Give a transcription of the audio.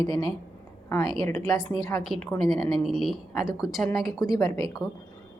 ಇದ್ದೇನೆ. 2 ಗ್ಲಾಸ್ ನೀರು ಹಾಕಿ ಇಟ್ಕೊಂಡಿದ್ದೇನೆ ನಾನಿಲ್ಲಿ. ಅದು ಚೆನ್ನಾಗಿ ಕುದಿ ಬರಬೇಕು.